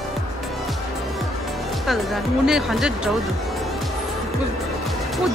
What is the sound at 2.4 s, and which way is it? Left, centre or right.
Speech, centre.